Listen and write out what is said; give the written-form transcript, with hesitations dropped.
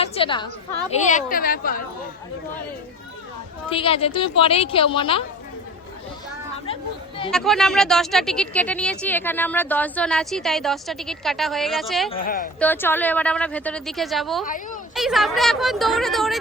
পারছে না, এই একটা ব্যাপার। ঠিক আছে, তুমি পরেই খেও মনা। এখন আমরা 10টা টিকিট কেটে নিয়েছি। এখানে আমরা 10 জন আছি, তাই 10টা টিকিট কাটা হয়ে গেছে। তো চলো এবার আমরা ভেতরের দিকে যাব। এই আমরা এখন দৌড়ে দৌড়ে।